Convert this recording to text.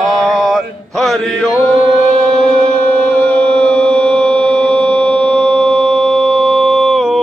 Hari Om.